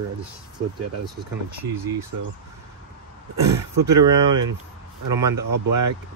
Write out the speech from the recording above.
I just flipped it. I thought this was kind of cheesy, so flipped it around, and I don't mind the all black.